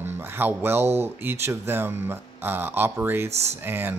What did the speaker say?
how well each of them operates, and